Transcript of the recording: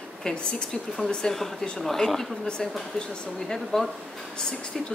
Came 6 people from the same competition or 8 people from the same competition. So we have about 60 to